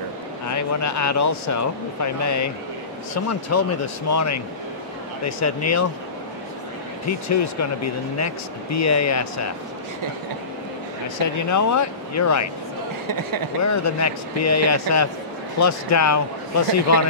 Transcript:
I want to add also, if I may, someone told me this morning, they said, Neil, P2 is going to be the next BASF. I said, you know what? You're right. We're the next BASF plus Dow plus Evonik.